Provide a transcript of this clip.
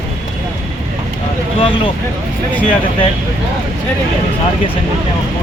ನಿಜವಾಗ್ಲೂ ಖುಷಿಯಾಗುತ್ತೆ. ಸಾರಿಗೆ ಸಂಘಟನೆ.